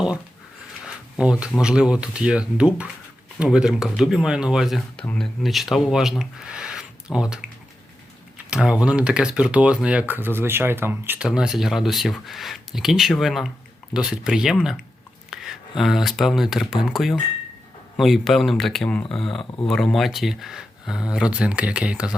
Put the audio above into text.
От, можливо, тут є дуб. Ну, витримка в дубі маю на увазі, там не читав уважно. От. Воно не таке спіртуозне, як зазвичай там 14 градусів, як інші вина. Досить приємне, з певною терпинкою. Ну і певним таким в ароматі родзинки, як я і казав.